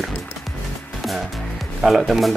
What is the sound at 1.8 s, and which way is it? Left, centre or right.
Speech, centre.